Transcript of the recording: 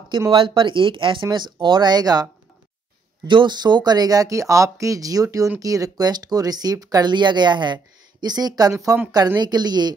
आपके मोबाइल पर एक SMS और आएगा जो शो करेगा कि आपकी जियो ट्यून की रिक्वेस्ट को रिसीव कर लिया गया है। इसे कंफर्म करने के लिए।